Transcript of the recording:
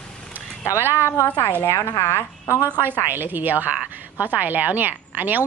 แต่เวลาพอใส่แล้วนะคะ ต้องค่อยๆใส่เลยทีเดียวค่ะ พอใส่แล้วเนี่ย อันนี้